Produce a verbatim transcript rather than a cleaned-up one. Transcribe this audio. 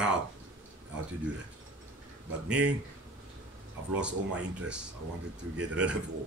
How, how to do that. But me, I've lost all my interest. I wanted to get rid of all.